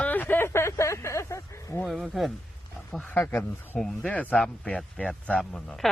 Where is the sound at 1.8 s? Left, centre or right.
Centre.